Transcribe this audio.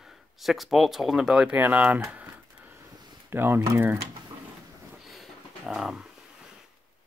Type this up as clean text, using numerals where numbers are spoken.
6 bolts holding the belly pan on down here.